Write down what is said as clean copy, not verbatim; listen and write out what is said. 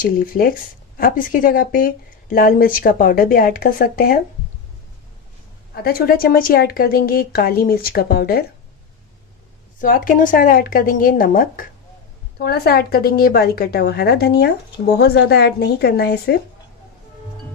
Chilli flakes. आप इसकी जगह पे लाल मिर्च का पाउडर भी ऐड कर सकते हैं। आधा छोटा चम्मच ही ऐड कर देंगे काली मिर्च का पाउडर। स्वाद के अनुसार ऐड कर देंगे नमक। थोड़ा सा ऐड कर देंगे बारीक कटा हुआ हरा धनिया, बहुत ज़्यादा ऐड नहीं करना है इसे।